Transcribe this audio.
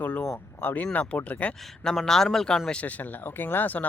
சொல்லுவோம் அப்படின்னு நான் போட்டிருக்கேன் நம்ம நார்மல் கான்வர்சேஷனில். ஓகேங்களா? ஸோ.